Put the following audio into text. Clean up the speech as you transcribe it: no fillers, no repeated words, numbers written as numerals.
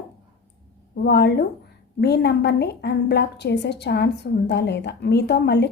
వాళ్ళు మీ నంబర్ని అన్బ్లాక్ చేసే ఛాన్స్ ఉందా లేదా, మీతో మళ్ళీ.